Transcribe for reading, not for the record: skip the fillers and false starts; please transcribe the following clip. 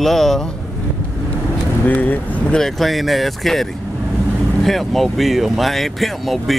Love. Yeah. Look at that clean ass caddy. Pimp mobile, man. Pimp mobile.